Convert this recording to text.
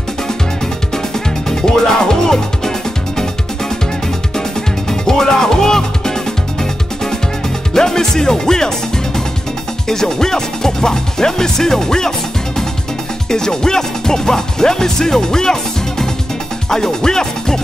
Hula hoop. Hula hoop. Let me see your waist. Is your waist pooper? Let me see your waist. Is your waist pooper? Let me see your waist. Are your waist pooper?